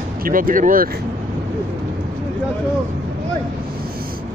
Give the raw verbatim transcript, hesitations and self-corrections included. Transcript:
Keep up the good work.